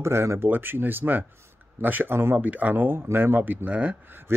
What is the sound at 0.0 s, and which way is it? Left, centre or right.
Speech, right.